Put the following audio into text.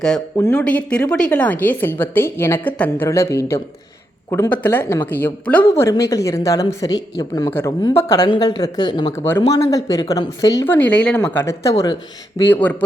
உன்னுடைய திருவடிகளாகிய செல்வத்தை எனக்கு தந்தருள வேண்டும். குடும்பத்தில் நமக்கு எவ்வளவு வறுமைகள் இருந்தாலும் சரி, நமக்கு ரொம்ப கடன்கள் இருக்குது, நமக்கு வருமானங்கள் பெருக்கணும், செல்வ நிலையில் நமக்கு அடுத்த ஒரு.